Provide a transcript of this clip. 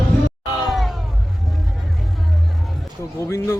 তো গোবিন্দ।